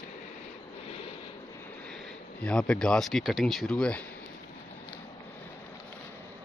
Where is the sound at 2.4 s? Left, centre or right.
Centre.